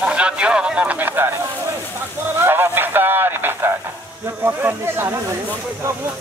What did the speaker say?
मुख जोतियो, अब मुख बिस्तारै, अब बिस्तारै बिस्तारै।